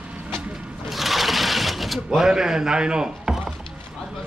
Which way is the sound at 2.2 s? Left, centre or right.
Centre.